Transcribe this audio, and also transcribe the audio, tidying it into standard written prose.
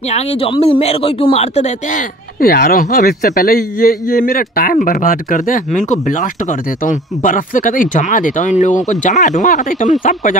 यहाँ के ज़ॉम्बीज़ मेरे को क्यों मारते रहते हैं यारो। अब इससे पहले ये मेरा टाइम बर्बाद कर दे, मैं इनको ब्लास्ट कर देता हूँ, बर्फ से कतई जमा देता हूँ इन लोगों को, जमा दूंगा कतई तुम सबको।